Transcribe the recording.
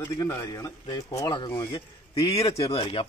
ശ്രദ്ധിക്കേണ്ട കാര്യമാണ്, ഇതേ ഹോളൊക്കെ നോക്കി തീരെ ചെറുതായിരിക്കും.